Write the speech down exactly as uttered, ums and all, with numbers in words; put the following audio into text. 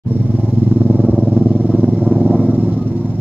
(no speech)